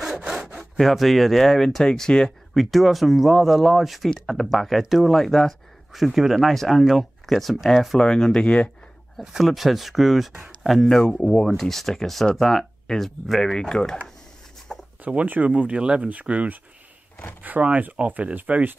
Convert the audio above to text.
We have the air intakes here. We do have some rather large feet at the back. I do like that. We should give it a nice angle, get some air flowing under here. Phillips head screws and no warranty stickers, so that is very good. So once you remove the 11 screws, prise off it. It's very